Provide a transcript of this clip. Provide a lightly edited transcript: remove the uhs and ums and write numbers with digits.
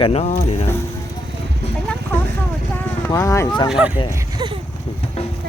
กันเนาะนี่เนาะ ไปลำขอเขาจ้า ว้ายสั่งว่าแท้